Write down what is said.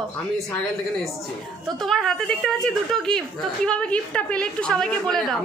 আমি সাইকেল থেকে এসেছি। তো তোমার হাতে দেখতে পাচ্ছি দুটো গিফট, তো কিভাবে গিফটটা পেলে একটু সবাইকে বলে দাও।